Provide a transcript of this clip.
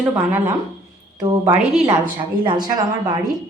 বানালাম। তো বাড়িরই লাল শাক, এই লাল শাক আমার বাড়ির।